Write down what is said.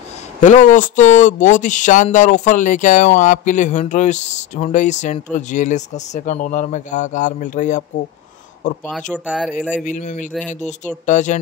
Hello दोस्तों, बहुत ही शानदार ऑफर लेके आया हूँ आपके लिए। हुंडई सेंट्रो GLS का सेकंड ओनर में कार मिल रही है आपको और पांचों tyre alloy wheel में मिल रहे हैं दोस्तों। Touch and.